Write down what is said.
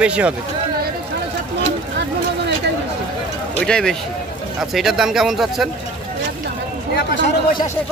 বেশি হবে, ওইটাই বেশি। আচ্ছা, এটার দাম কেমন চাচ্ছেন?